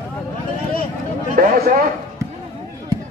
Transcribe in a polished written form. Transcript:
Kosong.